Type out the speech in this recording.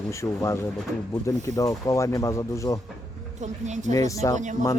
Musi uważać, bo tu budynki dookoła, nie ma za dużo miejsca Tąpnięcia żadnego nie może.